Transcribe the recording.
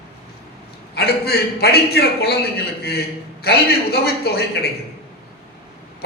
அடுத்து படிக்கிற குழந்தைங்களுக்கு கல்வி உதவித்தொகை கிடைக்குது.